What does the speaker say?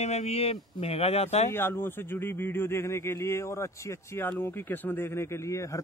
में भी ये महंगा जाता है। आलूओं से जुड़ी वीडियो देखने के लिए और अच्छी अच्छी आलूओं की किस्म देखने के लिए हर।